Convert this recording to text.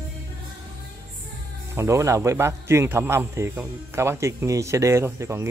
Còn đối nào với bác chuyên thẩm âm thì các bác chỉ nghe CD thôi, chứ còn.